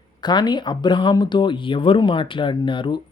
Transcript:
కానీ అబ్రహాముతో ఎవరు మాట్లాడినారు?